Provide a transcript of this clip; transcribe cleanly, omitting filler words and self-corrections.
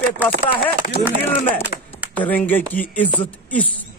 पे बसता है दिल में। तिरंगे की इज्जत इस।